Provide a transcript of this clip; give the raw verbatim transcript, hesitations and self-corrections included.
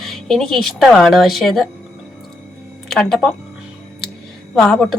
എനിക്കിഷ്ടമാണ്, പക്ഷേ ഇത് കണ്ടപ്പം വാ പൊട്ടുന്ന.